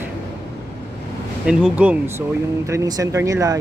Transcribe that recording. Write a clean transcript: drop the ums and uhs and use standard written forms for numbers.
And Hugong. So yung training center nila.